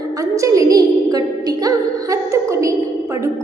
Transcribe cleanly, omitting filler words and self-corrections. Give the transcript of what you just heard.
అంజలిని గట్టిగా హత్తుకుని.